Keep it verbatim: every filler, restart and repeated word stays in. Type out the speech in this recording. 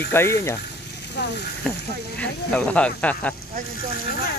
Cấy ấy nhỉ? Vâng. Vâng.